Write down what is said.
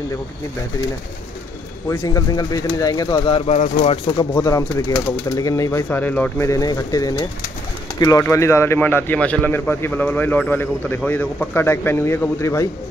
देखो कितनी बेहतरीन है। कोई सिंगल सिंगल बेचने जाएंगे तो 1000, 1200, 800 का बहुत आराम से बिकेगा कबूतर, लेकिन नहीं भाई सारे लॉट में देने हैं, इकट्ठे देने हैं कि लॉट वाली ज़्यादा डिमांड आती है माशाल्लाह मेरे पास। ये बलावल भाई लॉट वाले कबूतर देखो, ये देखो पक्का टैग पहनी हुई है कबूतरी भाई।